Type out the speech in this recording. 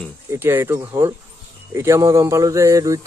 এতিয়া এইটো হ'ল। এতিয়া মই গম পালোঁ যে এই দুই।